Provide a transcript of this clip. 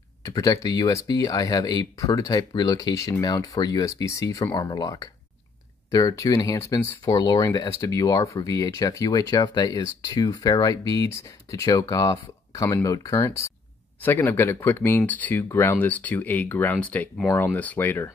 To protect the USB, I have a prototype relocation mount for USB-C from ArmorLock. There are two enhancements for lowering the SWR for VHF UHF. That is two ferrite beads to choke off common mode currents. Second, I've got a quick means to ground this to a ground stake. More on this later.